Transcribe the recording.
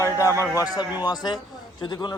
এটা আমার WhatsApp imo আছে, যদি কোনো।